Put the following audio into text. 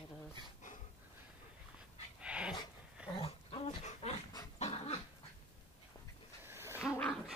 It is.